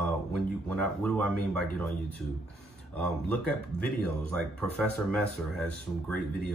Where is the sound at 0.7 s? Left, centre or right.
Centre.